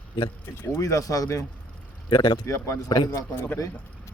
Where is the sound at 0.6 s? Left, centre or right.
Left.